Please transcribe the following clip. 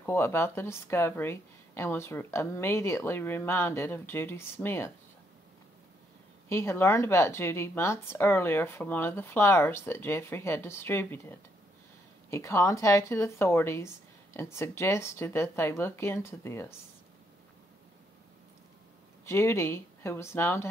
About the discovery and was immediately reminded of Judy Smith. He had learned about Judy months earlier from one of the flyers that Jeffrey had distributed. He contacted authorities and suggested that they look into this. Judy, who was known to